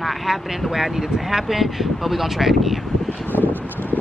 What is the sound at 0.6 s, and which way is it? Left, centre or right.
Speech, centre.